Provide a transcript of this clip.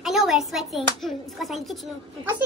I know we're sweating. It's because we're in the kitchen.